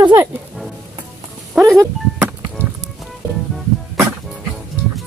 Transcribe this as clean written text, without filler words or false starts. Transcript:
Mat. Panas, Mat.